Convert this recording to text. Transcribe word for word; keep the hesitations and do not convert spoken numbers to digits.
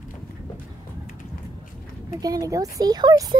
We're gonna go see horses.